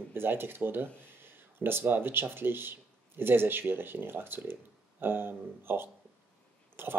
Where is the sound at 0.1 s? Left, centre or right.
Right.